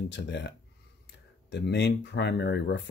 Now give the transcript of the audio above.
Into that. The main primary reference.